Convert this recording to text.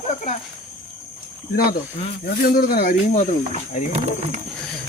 ഇതിനകത്തോ? ഇതിനകത്ത് എന്ത് കൊടുക്കാനാ? കരിമീൻ മാത്രമേ ഉള്ളൂ.